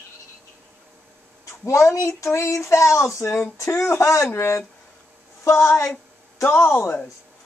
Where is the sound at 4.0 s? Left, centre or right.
Left.